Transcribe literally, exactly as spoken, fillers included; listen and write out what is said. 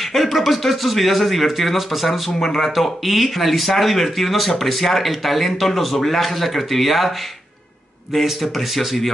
El propósito de estos videos es divertirnos, pasarnos un buen rato y analizar, divertirnos y apreciar el talento, los doblajes, la creatividad de este precioso idioma.